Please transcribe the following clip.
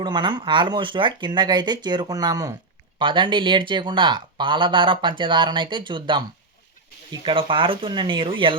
ఇప్పుడు మనం ఆల్మోస్ట్ కిందకైతే చేరుకున్నాము. పదండి, లేట్ చేయకుండా పాలధార పంచదారనైతే చూద్దాం. ఇక్కడ పారుతున్న నీరు.